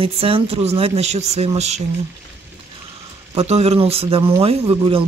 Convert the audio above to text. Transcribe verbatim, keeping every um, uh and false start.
Центр узнать насчет своей машины. Потом вернулся домой, выгулял.